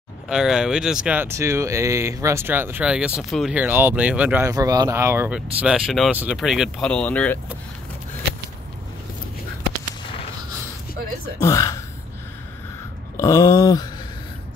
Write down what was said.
All right, we just got to a restaurant to try to get some food here in Albany. We've been driving for about an hour, but Sebastian noticed there's a pretty good puddle under it. What is it?